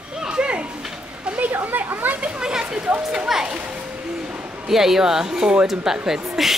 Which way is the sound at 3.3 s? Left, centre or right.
Centre.